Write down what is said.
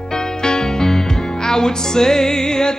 I would say.